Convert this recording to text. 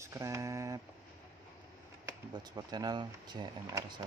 Subscribe buat support channel JMR.